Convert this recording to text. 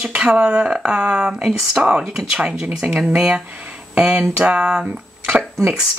Your colour and your style. You can change anything in there, and click next.